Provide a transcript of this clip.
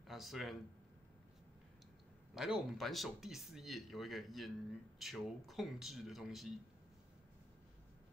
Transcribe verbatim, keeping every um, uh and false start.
那虽然来到我们扳手第四页，有一个眼球控制的东西。